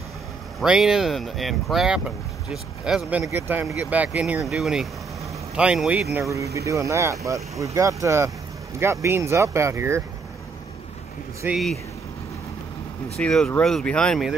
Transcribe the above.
Raining and crap, and just hasn't been a good time to get back in here and do any tine weeding, or we'd be doing that. But we've got beans up out here. You can see those rows behind me.